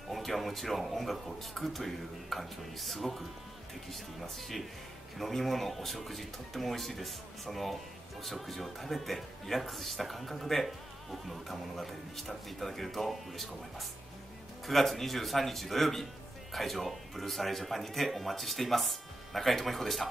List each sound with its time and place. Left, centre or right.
0.1 s speech: centre